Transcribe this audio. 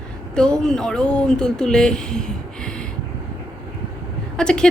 তো নরম তুলতুলে। আচ্ছা।